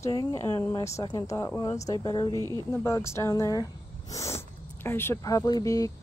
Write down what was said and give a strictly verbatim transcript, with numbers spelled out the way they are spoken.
And my second thought was they better be eating the bugs down there. I should probably be